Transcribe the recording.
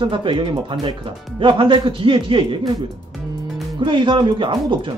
센터백 여기 뭐 반다이크다. 야, 반다이크 뒤에 뒤에 얘기를 해줘야 된다. 그래, 이 사람 여기 아무도 없잖아.